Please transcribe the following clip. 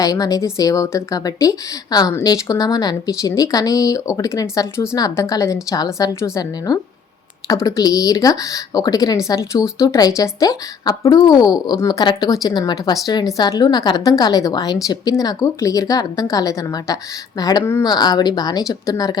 Time అనేది save అవుతుంది కాబట్టి నేర్చుకుందామని అనిపించింది. కానీ ఒకటికి రెండు సార్లు చూసినా అర్థం కాలేదండి. చాలాసార్లు చూశాను నేను. అప్పుడు క్లియర్గా ఒకటికి రెండు సార్లు చూస్తూ ట్రై చేస్తే అప్పుడు కరెక్ట్గా వచ్చిందనమాట. ఫస్ట్ 2 సార్లు నాకు అర్థం కాలేదు. ఆయన చెప్పింది నాకు క్లియర్గా అర్థం కాలేదనమాట. మేడం ఆవిడ బాగానే చెప్తున్నారు.